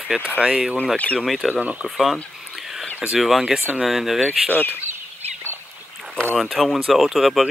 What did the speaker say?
300 Kilometer da noch gefahren. Also wir waren gestern dann in der Werkstatt und haben unser Auto repariert.